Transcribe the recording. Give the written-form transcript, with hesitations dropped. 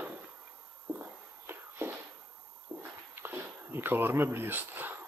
I kolor mebli jest.